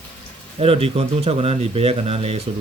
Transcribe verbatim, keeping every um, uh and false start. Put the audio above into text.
အဲ့တော့ဒီခွန်သုံးခြောက်ဂဏန်းဒီဘယ်ကဂဏန်းလဲဆို။